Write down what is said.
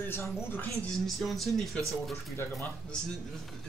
Würde ich sagen, gut, okay, diese Missionen sind nicht für Solo-Spieler gemacht. Das